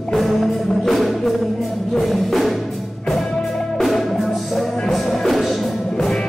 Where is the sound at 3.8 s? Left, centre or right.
Centre.